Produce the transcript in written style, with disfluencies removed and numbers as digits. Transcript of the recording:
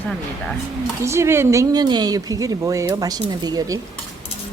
감사합니다. 이 집의 냉면의 이 비결이 뭐예요? 맛있는 비결이?